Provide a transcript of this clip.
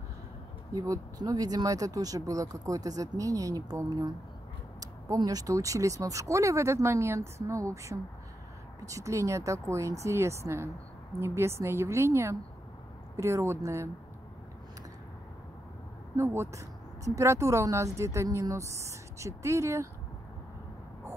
И вот, ну, видимо, это тоже было какое-то затмение, не помню. Помню, что учились мы в школе в этот момент. Ну, в общем, впечатление такое интересное. Небесное явление природное. Ну вот, температура у нас где-то минус 4.